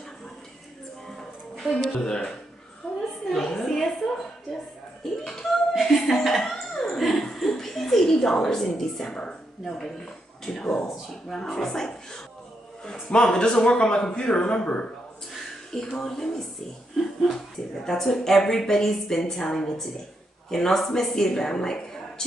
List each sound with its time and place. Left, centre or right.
1.0 s music: centre
1.9 s speech: centre
2.8 s a sound: centre
5.2 s a sound: centre
9.7 s speech: centre
17.0 s speech: centre
17.3 s speech: centre